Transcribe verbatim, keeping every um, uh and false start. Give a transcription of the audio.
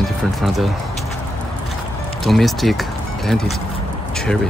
Different from the domestic planted cherry.